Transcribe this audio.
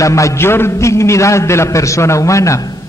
La mayor dignidad de la persona humana.